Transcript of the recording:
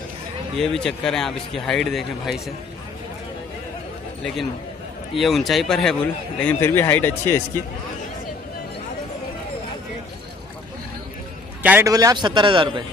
ये भी चेक करें आप, इसकी हाइट देखें भाई से, लेकिन ये ऊंचाई पर है बुल, लेकिन फिर भी हाइट अच्छी है इसकी। क्या रेट बोले आप? 70,000 रुपये।